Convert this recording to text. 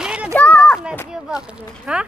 Ja! Hæ?